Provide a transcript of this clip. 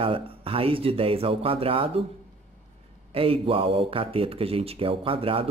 Raiz de 10 ao quadrado é igual ao cateto que a gente quer ao quadrado.